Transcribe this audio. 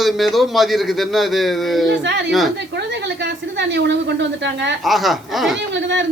ஏதோ மாதிரி இருக்குது. என்ன இது? இல்ல சார், இது வந்து குழந்தைகளுக்காக சிறுதானிய உணவு கொண்டு வந்துட்டாங்க. ஆஹா. பெரியவங்களுக்கு தான்.